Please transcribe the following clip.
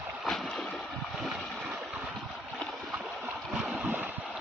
(no speech)